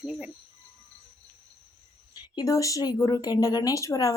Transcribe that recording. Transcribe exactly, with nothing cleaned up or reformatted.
ಬನ್ನಿ. ಇದು ಶ್ರೀ ಗುರು ಕೆಂಡಗಣೇಶ್ವರ.